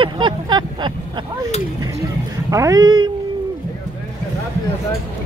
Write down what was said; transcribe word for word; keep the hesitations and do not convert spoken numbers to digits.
Ay.